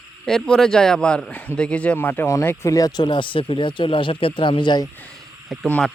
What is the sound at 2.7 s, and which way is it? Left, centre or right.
Speech, left.